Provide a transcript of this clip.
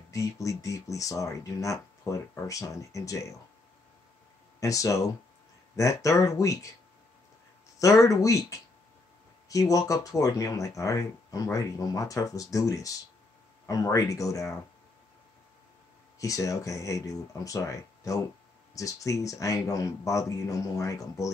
Deeply, deeply sorry. Do not put our son in jail. And so, that third week, he walked up towards me. I'm like, all right, I'm ready. On my turf, let's do this. I'm ready to go down. He said, okay, hey, dude, I'm sorry. Don't, just please, I ain't gonna bother you no more. I ain't gonna bully.